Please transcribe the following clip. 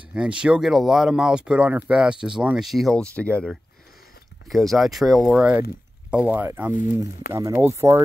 And she'll get a lot of miles put on her fast as long as she holds together. Because I trail ride a lot. I'm an old fart.